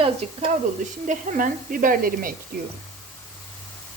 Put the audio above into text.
Birazcık kavruldu. Şimdi hemen biberlerimi ekliyorum.